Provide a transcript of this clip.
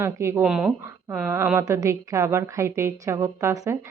কি কমু, আমার তো দেখা আবার খাইতে ইচ্ছা করতেছে।